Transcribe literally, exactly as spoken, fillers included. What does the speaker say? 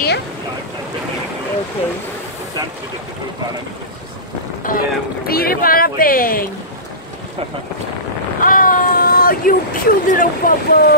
Yeah? Okay. Yeah. Bidi bada bing. Oh, you cute little bubble.